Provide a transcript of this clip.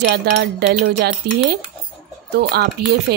ज़्यादा डल हो जाती है। तो आप ये।